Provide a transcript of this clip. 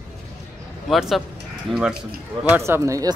WhatsApp? नहीं, WhatsApp. WhatsApp नहीं।